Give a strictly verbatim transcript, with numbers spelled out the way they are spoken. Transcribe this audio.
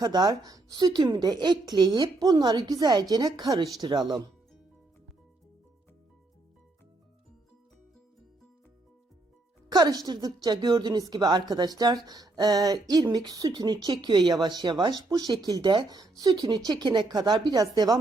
Kadar sütümü de ekleyip bunları güzelce karıştıralım. Karıştırdıkça gördüğünüz gibi arkadaşlar e, irmik sütünü çekiyor yavaş yavaş. Bu şekilde sütünü çekene kadar biraz devam.